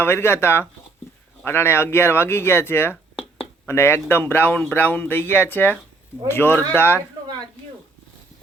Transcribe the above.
વર્ગ્યા હતા, અટાણે 11 વાગી ગયા છે અને એકદમ બ્રાઉન બ્રાઉન થઈ ગયા છે, જોરદાર. કેટલું વાગ્યું?